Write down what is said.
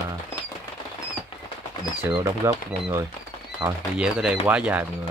Được sự đóng góp của mọi người. Thôi video tới đây quá dài mọi người.